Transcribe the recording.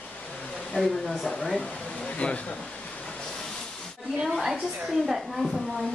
Everyone knows that, right? You know, I just cleaned that knife on mine.